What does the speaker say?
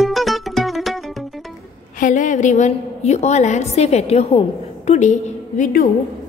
Hello everyone, you all are safe at your home. Today we do